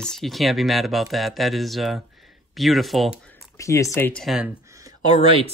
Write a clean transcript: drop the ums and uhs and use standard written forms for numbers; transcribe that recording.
You can't be mad about that. That is beautiful. PSA 10. All right.